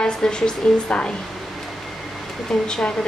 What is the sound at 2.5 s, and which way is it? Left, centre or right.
Speech, centre.